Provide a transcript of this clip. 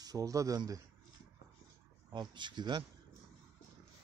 Solda döndü. 62'den.